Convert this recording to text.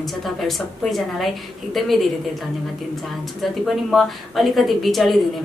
तपाईँहरू सबैजनालाई एकदमै धेरै धेरै धन्यवाद दिन चाहन्छु। जति पनि म अलिकति विचलित हुने।